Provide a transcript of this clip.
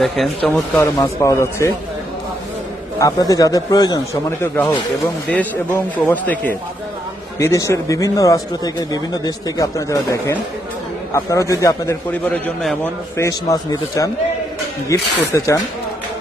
দেখেন চমৎকার মাছ পাওয়া যাচ্ছে। আপনাদের যাদের প্রয়োজন সম্মানিত গ্রাহক, এবং দেশ এবং প্রবাস থেকে, বিদেশের বিভিন্ন রাষ্ট্র থেকে, বিভিন্ন দেশ থেকে আপনারা যারা দেখেন, আপনারা যদি আপনাদের পরিবারের জন্য এমন ফ্রেশ মাছ নিতে চান, গিফট করতে চান,